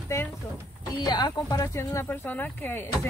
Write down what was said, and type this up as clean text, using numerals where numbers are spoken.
Tenso. Y a comparación de una persona que se